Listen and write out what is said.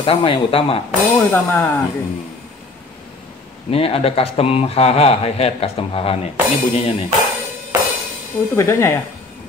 Pertama yang utama. Oh, utama. Ini ada custom HH, hi-hat custom HH nih. Ini bunyinya nih. Oh, itu bedanya ya?